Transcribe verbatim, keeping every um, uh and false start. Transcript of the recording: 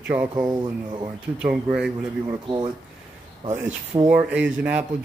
Charcoal and or two-tone gray, whatever you want to call it. Uh, it's four A as in apple,